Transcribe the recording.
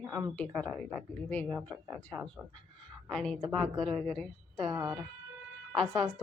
आमटी करावी लागली वेगळ्या प्रकारची अजून. आणि इथं भाकर वगैरे. तर असा असतो.